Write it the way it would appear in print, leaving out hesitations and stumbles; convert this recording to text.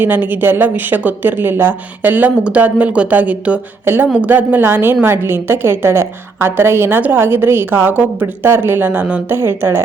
ನನಗಿದೆಲ್ಲ ವಿಷಯ ಗೊತ್ತಿರಲಿಲ್ಲ, ಎಲ್ಲ ಮುಗ್ದಾದ್ಮೇಲೆ ಗೊತ್ತಾಗಿತ್ತು, ಎಲ್ಲ ಮುಗ್ದಾದ್ಮೇಲೆ ನಾನೇನು ಮಾಡಲಿ ಅಂತ ಕೇಳ್ತಾಳೆ. ಆ ಥರ ಏನಾದರೂ ಆಗಿದ್ರೆ ಈಗ ಆಗೋಗಿ ಬಿಡ್ತಾ ಇರಲಿಲ್ಲ ನಾನು ಅಂತ ಹೇಳ್ತಾಳೆ.